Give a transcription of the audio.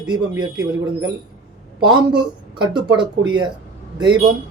தீபம் ஏற்றி வழிபடுங்கள். பாம்பு கட்டுப்படக்கூடிய தெய்வம்.